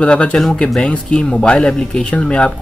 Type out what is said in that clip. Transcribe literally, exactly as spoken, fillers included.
बताता चलूँ कि बैंक्स की मोबाइल एप्लीकेशन में आपको।